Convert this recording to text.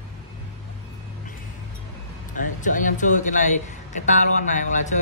Đấy, cho anh em chơi cái này, cái Talon này hoặc là chơi.